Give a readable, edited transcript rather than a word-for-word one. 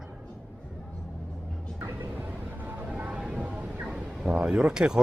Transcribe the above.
자, 이렇게.